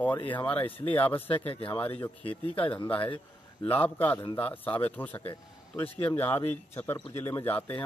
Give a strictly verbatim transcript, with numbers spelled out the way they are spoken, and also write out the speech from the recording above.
और ये हमारा इसलिए आवश्यक है कि हमारी जो खेती का धंधा है लाभ का धंधा साबित हो सके। तो इसकी हम जहाँ भी छतरपुर जिले में जाते हैं।